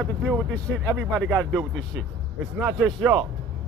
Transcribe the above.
Have to deal with this shit. Everybody got to deal with this shit. It's not just y'all.